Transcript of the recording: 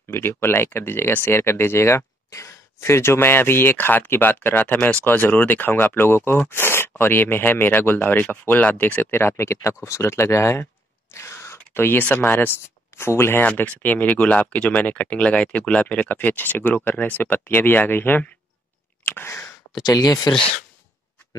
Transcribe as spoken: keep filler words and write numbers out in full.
Video को like कर दीजिएगा, शेयर कर दीजिएगा। फिर जो मैं अभी ये खाद की बात कर रहा था, मैं उसको ज़रूर दिखाऊंगा आप लोगों को। और ये में है मेरा गुलदावरी का फूल, आप देख सकते हैं रात में कितना खूबसूरत लग रहा है। तो ये सब हमारे फूल हैं, आप देख सकते हैं। मेरी गुलाब की जो मैंने कटिंग लगाई थी, गुलाब मेरे काफ़ी अच्छे से ग्रो कर रहे हैं, इसमें पत्तियाँ भी आ गई हैं। तो चलिए फिर।